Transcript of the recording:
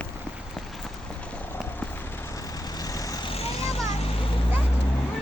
Merhaba.